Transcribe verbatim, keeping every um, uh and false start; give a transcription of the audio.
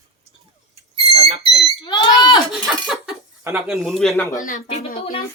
ถ้านับเงิน ถ้านับเงินหมุนเวียนนำกับ ปิดประตูนะ